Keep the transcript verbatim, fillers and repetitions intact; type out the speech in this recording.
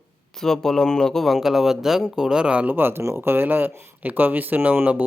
పొలంలో వంకల వద్ద కూడా రాళ్ళు పాతును. ఒకవేళ ఎక్కువ విస్తీర్ణం ఉన్న భూ.